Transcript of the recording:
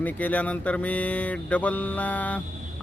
केल्यानंतर मी डबल.